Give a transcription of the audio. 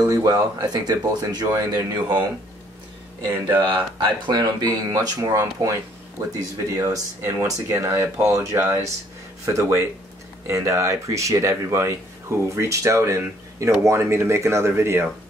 Really well. I think they're both enjoying their new home, and I plan on being much more on point with these videos. And once again, I apologize for the wait, and I appreciate everybody who reached out and, you know, wanted me to make another video.